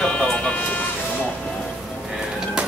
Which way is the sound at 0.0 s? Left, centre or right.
Left.